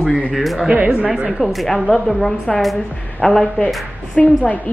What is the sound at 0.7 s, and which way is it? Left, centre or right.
Speech, right.